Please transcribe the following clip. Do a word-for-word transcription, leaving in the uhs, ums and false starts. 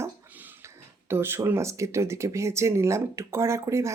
তো শোল মাছ কেটে ওদিকে ভেজে নিলাম, একটু কড়া করেই।